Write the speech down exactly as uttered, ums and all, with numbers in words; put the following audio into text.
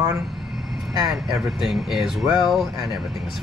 And everything is well and everything is